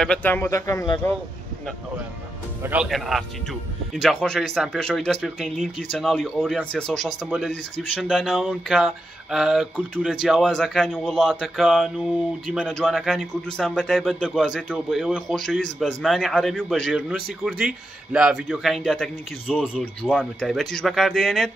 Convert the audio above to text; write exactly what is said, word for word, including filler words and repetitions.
تایبەتتان بۆ دەکەم لەگەڵ لەگەڵ ئێن ئاڕ تی دوو. اینجا خۆشەویستان، پێشەوەی دەست پێ بکەین، لینکی channel ی ئۆریان سێ سەد و شەست بۆ لە description داناون کە کولتورە جیاوازەکانی وڵاتەکان و دیمەنە جوانەکانی کوردستان بە تایبەت دەگوازێتەوە بۆ ئێوەی خۆشەویست بە زمانی عەرەبی و بە ژێرنووسی کوردی. لە ڤیدیۆکانیدا تەکنیکی زۆر زۆر جوان و تایبەتیش بەکاردێنێت.